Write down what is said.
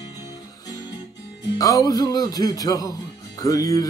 I was a little too tall, could use.